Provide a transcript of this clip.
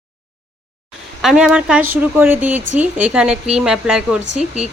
আমি আমার কাজ শুরু করে দিয়েছি। এখানে ক্রিম অ্যাপ্লাই করছি। কি